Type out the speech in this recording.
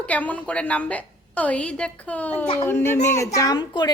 কেমন করে নামবে, ওই দেখো নেমে জাম করে।